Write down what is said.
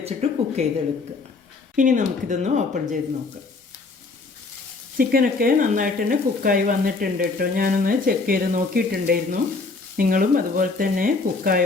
വെച്ചിട്ട് കുക്ക് ചെയ്തെടുക്കുക. ഇനി നമുക്കിതൊന്ന് ഓപ്പൺ ചെയ്ത് നോക്കാം. ചിക്കനൊക്കെ നന്നായിട്ട് തന്നെ കുക്കായി വന്നിട്ടുണ്ട് കേട്ടോ. ഞാനൊന്ന് ചെക്ക് ചെയ്ത് നോക്കിയിട്ടുണ്ടായിരുന്നു. നിങ്ങളും അതുപോലെ തന്നെ കുക്കായോ.